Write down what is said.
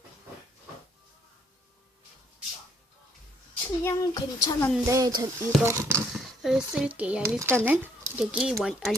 그냥 괜찮은데 전 이거를 쓸게요. 일단은 여기.